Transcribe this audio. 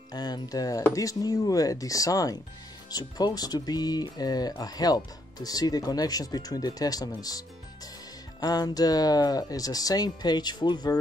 And this new design supposed to be a help to see the connections between the testaments. And it's the same page, full.